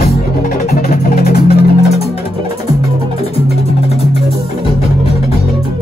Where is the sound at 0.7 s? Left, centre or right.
Left.